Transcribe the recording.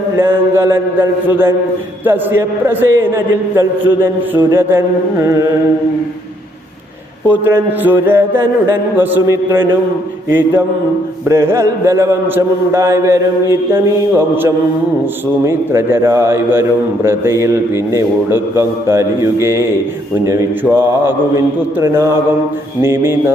ലാങ്കലൻ തൽസുതൻ തസ്യ പ്രസേനജിൽ തൽസുതൻ സുരതൻ പുത്രൻ സുരതനുടൻ വസുമിത്രനും ഇതം ബൃഹൽ ബലവംശമുണ്ടായി വരും. ഇത്തമീ വംശം സുമിത്രജരായി വരും. വ്രതയിൽ പിന്നെ ഒടുക്കം കലിയുഗേ മുന്നവിക്ഷ്വാകുവിൻ പുത്രനാകും നിമി.